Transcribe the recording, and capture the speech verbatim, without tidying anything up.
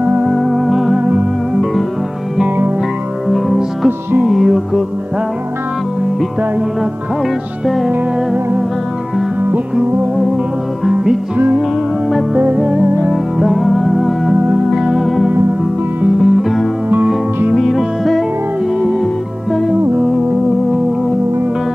少し怒ったみたいな顔して僕を見つめてた。君のせいだよ。